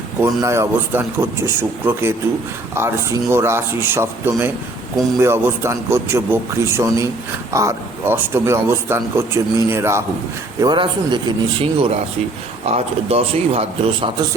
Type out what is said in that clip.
কন্যায় অবস্থান করছে শুক্রকেতু, আর সিংহ রাশির সপ্তমে কুম্ভে অবস্থান করছে বক্রী শনি, আর অষ্টমে অবস্থান করছে মিনে রাহু। এবার আসুন দেখে নিই সিংহ রাশি। আজ 10ই ভাদ্র 27শে।